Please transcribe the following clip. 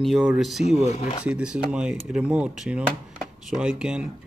Your receiver. Let's see, this is my remote, so I can.